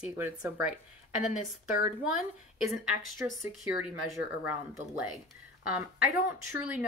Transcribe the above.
See what it's so bright. And then this third one is an extra security measure around the leg. I don't truly know.